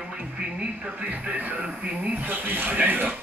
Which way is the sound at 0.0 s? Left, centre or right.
Right.